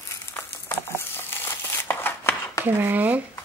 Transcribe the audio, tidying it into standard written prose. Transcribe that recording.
Hey, Ryan.